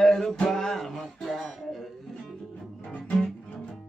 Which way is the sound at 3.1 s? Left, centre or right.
Centre.